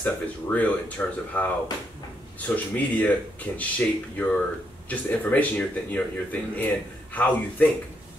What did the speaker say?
Stuff is real in terms of how social media can shape your just the information you're thinking and how you think.